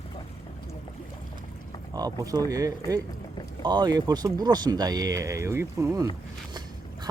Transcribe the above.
아, 벌써, 예, 예. 아, 예, 벌써 물었습니다. 예, 여기 분은.